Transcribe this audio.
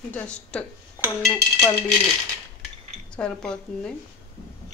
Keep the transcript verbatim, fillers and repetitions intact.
Just కొన్ని పల్లీలు సరిపోతుంది.